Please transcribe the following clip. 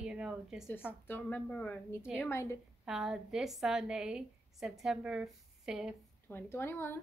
You know, just don't remember or need to be reminded. This Sunday, September 5th, 2021.